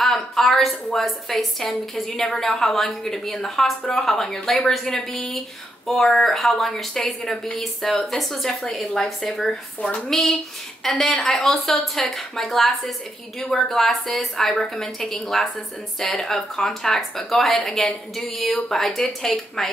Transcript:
Ours was Facetend because you never know how long you're going to be in the hospital, how long your labor is going to be, or how long your stay is going to be. So this was definitely a lifesaver for me. And then I also took my glasses. If you do wear glasses, I recommend taking glasses instead of contacts, but go ahead, again, do you. But I did take my